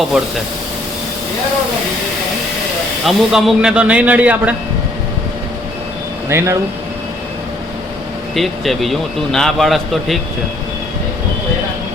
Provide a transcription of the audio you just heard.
પડશે. અમુક અમુકને તો નહીં નડી આપણે, નહીં નડવું. ઠીક છે, બીજું તું ના પાડસ તો ઠીક છે.